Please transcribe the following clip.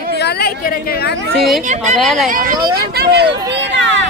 Tío Ley quiere que gane. Sí, a ver. La línea está reducida.